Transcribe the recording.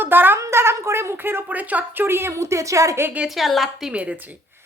দাঁড়াম দাঁড়াম করে মুখের ওপরে চচ্চড়িয়ে মুতেছে আর হেগেছে আর লাত্তি মেরেছে।